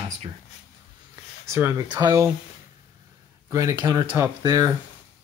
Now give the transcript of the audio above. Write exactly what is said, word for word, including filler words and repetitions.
Master. Ceramic tile, granite countertop there.